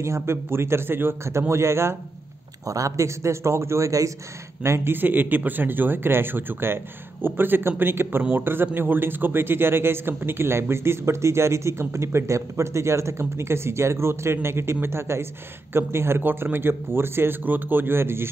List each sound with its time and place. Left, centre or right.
0.0 s a man's voice: right
2.6 s a man's voice: right